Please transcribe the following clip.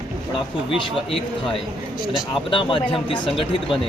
પણ આખું વિશ્વ એક થાય અને આપના માધ્યમથી સંગઠિત બને.